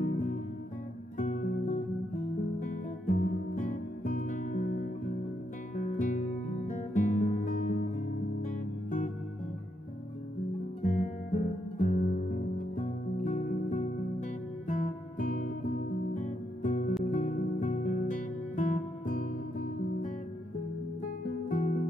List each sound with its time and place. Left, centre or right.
1.1 s music: left
5.8 s music: left
10.8 s guitar: left
12.7 s music: left
21.5 s music: left